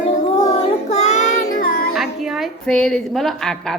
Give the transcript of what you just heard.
গোল coin হয়। আর কি হয়? বলো, আকাশ।